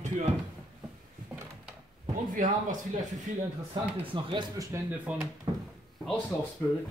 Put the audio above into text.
Türen. Und wir haben, was vielleicht für viele interessant ist, noch Restbestände von Auslaufspirit.